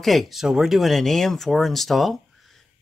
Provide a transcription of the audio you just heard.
Okay, so we're doing an AM4 install.